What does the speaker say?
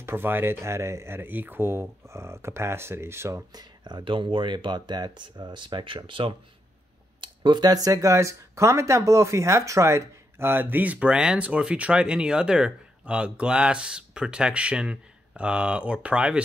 Provided at an equal capacity. So don't worry about that, Spektrum. So with that said, guys, comment down below if you have tried these brands, or if you tried any other glass protection or